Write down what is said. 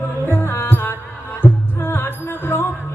ราช ชาตินักรบ